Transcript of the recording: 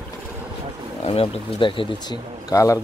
আমি আপনাদের দেখিয়ে দিচ্ছি কালার।